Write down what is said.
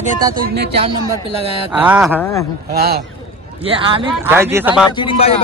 था तो इसने 4 नंबर पे लगाया था। हाँ। ये आमिर। गाइस ये सब आप।